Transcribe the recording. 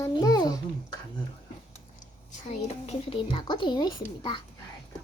눈썹은 가늘어요. 자, 이렇게 그린다고 되어 있습니다.